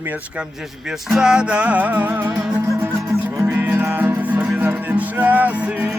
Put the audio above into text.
Mieszkam gdzieś w Bieszczadach, wspominam sobie dawne czasy.